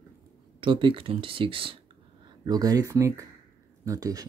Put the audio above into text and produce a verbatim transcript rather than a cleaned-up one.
Topic twenty-six, Logarithmic notation.